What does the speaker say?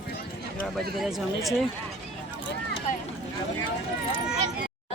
જો આ બાજુ બધા જમે છે.